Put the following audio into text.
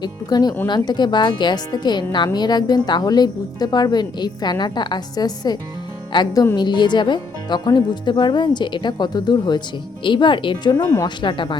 একটুখানি উনান থেকে বা গ্যাস থেকে নামিয়ে রাখবেন, তাহলেই বুঝতে পারবেন এই ফেনাটা আস্তে আস্তে একদম মিলিয়ে যাবে। তখনই বুঝতে পারবেন যে এটা কত দূর হয়েছে। এইবার এর জন্য মশলাটা বানিয়ে।